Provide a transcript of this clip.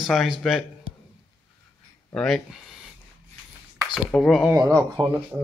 Size bed. All right. So overall, a lot of corner.